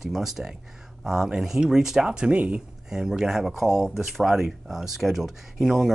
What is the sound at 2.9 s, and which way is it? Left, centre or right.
Speech, centre.